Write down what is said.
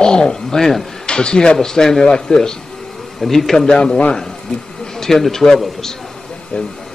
Oh, man, because he had us stand there like this, and he'd come down the line, be 10 to 12 of us, and